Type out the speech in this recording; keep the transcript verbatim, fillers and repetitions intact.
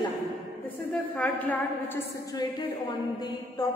Gland. This is the third gland which is situated on the top.